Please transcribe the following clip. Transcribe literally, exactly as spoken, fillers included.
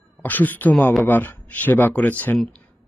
অসুস্থ মা বাবার সেবা করেছেন।